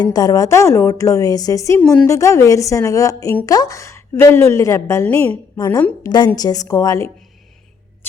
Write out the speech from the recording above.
తర్వాత రోట్లో వేసేసి ముందుగా వేరుశనగ ఇంకా వెల్లుల్లి రెబ్బల్ని మనం దంచేసుకోవాలి.